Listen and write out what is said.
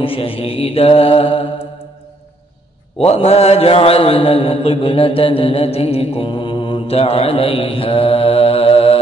شهيدا. وما جعلنا القبلة التي كنت عليها.